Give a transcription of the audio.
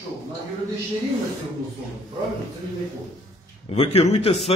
На юридичний рівності одну правильно, це не кодекс. Ви керуйте.